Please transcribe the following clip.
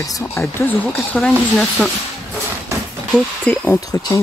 Elles sont à 2,99 €. Côté entretien,